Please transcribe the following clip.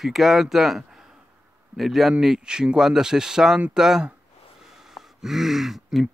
Edificata negli anni 50-60 in.